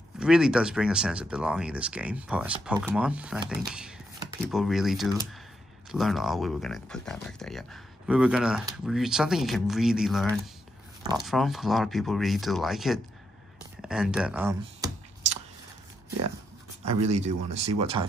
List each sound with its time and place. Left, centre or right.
0.2 s speech: centre
13.7 s computer keyboard: centre
16.8 s speech: centre